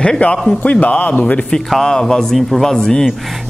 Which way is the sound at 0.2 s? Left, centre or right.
Left.